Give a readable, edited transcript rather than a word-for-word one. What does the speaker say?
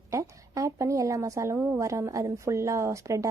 Add பண்ணி எல்லா மசாலாவும் வர அது ஃபுல்லாக ஸ்ப்ரெட்.